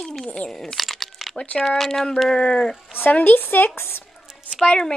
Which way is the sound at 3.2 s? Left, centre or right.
Left.